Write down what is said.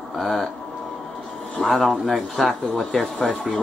I don't know exactly what they're supposed to be.